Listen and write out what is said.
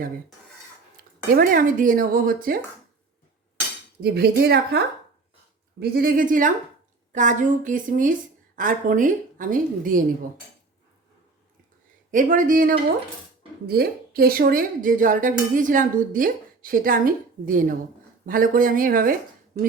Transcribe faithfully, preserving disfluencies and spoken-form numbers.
যাবে। এবারে আমি দিয়ে নেবো হচ্ছে যে ভেজে রাখা, ভেজে রেখেছিলাম কাজু, কিশমিশ আর পনির আমি দিয়ে নেব। এরপরে দিয়ে নেব যে কেশরের যে জলটা ভিজিয়েছিলাম দুধ দিয়ে, সেটা আমি দিয়ে নেব। ভালো করে আমি এভাবে।